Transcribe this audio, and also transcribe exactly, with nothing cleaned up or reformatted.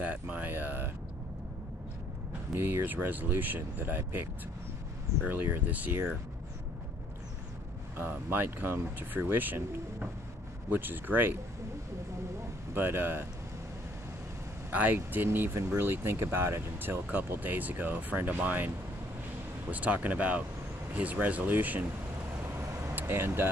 That my uh, New Year's resolution that I picked earlier this year uh, might come to fruition, which is great. But uh, I didn't even really think about it until a couple days ago. A friend of mine was talking about his resolution, and uh,